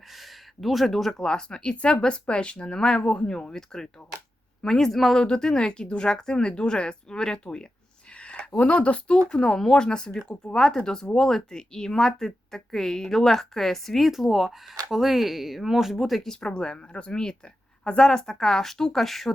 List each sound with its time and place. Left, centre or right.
0.2 s a sound: centre
1.1 s a woman's voice: centre
5.1 s speech: centre
8.2 s a sound: left
8.6 s speech: left
9.6 s a woman's voice: centre
14.0 s speech: centre
16.6 s a woman's voice: left; by 19.3 s centre